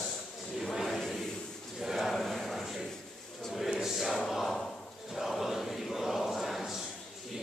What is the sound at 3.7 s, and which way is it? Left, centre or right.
Choir, centre.